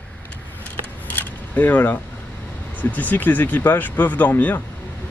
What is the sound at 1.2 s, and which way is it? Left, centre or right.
Single-lens reflex camera, left.